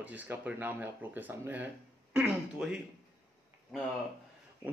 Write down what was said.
जिसका परिणाम है आप लोग के सामने है। तो वही।